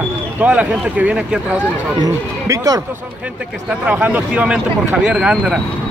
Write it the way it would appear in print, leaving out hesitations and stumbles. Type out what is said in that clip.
Toda la gente que viene aquí atrás de nosotros. Víctor. Estos son gente que está trabajando activamente por Javier Gándara.